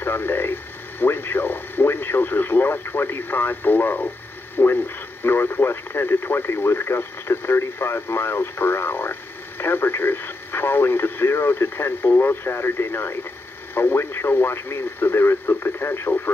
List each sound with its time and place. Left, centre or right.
0.0 s speech: left